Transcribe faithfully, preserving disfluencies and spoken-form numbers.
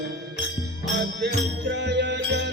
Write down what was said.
अध्यत्रय.